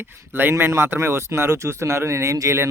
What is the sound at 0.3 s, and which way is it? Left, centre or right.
Speech, right.